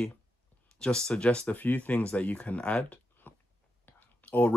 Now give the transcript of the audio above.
Just suggest a few things that you can add or